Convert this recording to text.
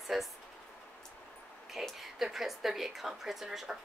Says, okay, the Viet Cong prisoners are